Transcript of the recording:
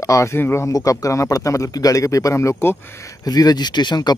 RC renewal हमको कब कराना पड़ता है, मतलब कि गाड़ी का पेपर हम लोग को री रजिस्ट्रेशन कब।